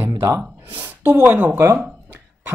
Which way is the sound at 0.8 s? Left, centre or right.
Right.